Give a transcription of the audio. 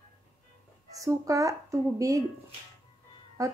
Suka, tubig, at